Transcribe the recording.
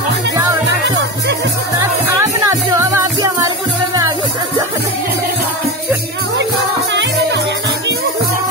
जाओ नाचो, आप नाचो, अब आप भी हमारे कुनबे में आ गए।